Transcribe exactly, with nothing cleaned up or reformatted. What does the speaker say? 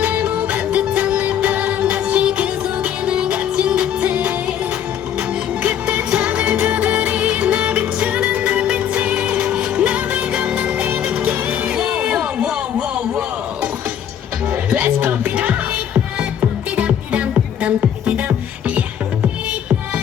네모 반듯한 내 방 다시 그 속에 난 갇힌 듯해. 그때 창을 두드린 날 비추는 달빛이 날 휘감는 네 느낌. Let's pump it up. 띠담 띠담 띠담. Yeah.